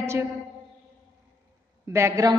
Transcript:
Background.